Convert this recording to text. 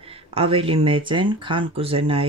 Ավելի մեծ են, քան կուզենայի։